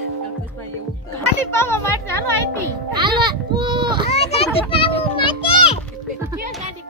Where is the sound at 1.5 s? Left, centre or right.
Centre.